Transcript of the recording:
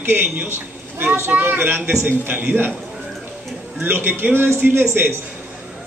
Pequeños, pero somos grandes en calidad. Lo que quiero decirles es